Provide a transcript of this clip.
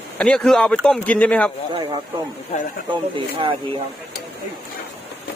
อันนี้คือเอาไปต้มกินใช่ไหมครับ ใช่ครับต้ม 4-5 นาทีครับ